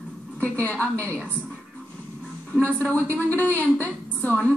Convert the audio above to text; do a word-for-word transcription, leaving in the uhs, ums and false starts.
Que quede a medias. Nuestro último ingrediente son